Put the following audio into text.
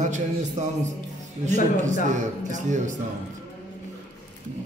Иначе они станут еще кислее, кислее станут.